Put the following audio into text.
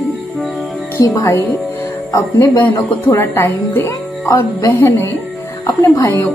कि भाई अपने बहनों को थोड़ा टाइम दे और बहनें अपने भाइयों।